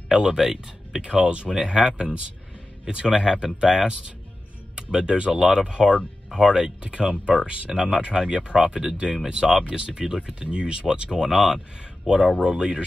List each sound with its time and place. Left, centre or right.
0.1 s speech: centre
1.0 s speech: right